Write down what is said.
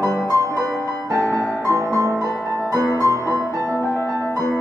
(no speech)